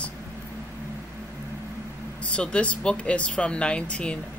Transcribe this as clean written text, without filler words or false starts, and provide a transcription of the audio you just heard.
So this book is from 19.